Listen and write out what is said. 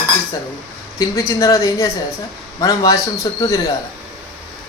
తినిపిస్తారు. తినిపించిన తర్వాత ఏం చేస్తారు సార్, మనం వాష్రూమ్ చుట్టూ తిరగాలి.